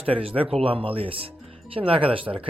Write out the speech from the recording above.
Derecede kullanmalıyız? Şimdi arkadaşlar,